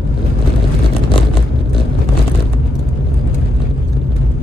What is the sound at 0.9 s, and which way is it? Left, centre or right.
Vehicle, left.